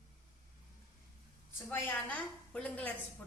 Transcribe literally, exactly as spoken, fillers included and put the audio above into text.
சுவையான புழுங்கலரிசி.